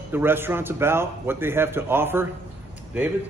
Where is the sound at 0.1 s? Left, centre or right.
Centre.